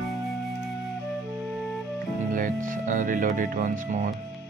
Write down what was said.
Let's reload it once more.